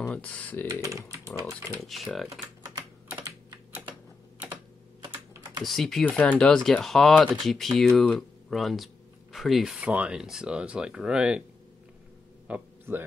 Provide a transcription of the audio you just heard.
Let's see, what else can I check? The CPU fan does get hot, the GPU runs pretty fine, so it's like right up there.